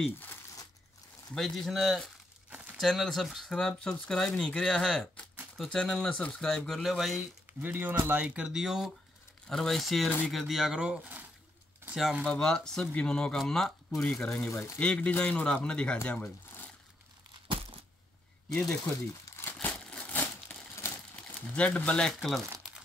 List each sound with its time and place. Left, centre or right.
1.3 s speech: centre
7.6 s speech: right
8.5 s speech: centre
12.3 s speech: centre
14.5 s speech: left
14.8 s speech: centre
16.1 s a sound: centre
18.5 s speech: centre
19.6 s crumpling: centre
21.4 s speech: centre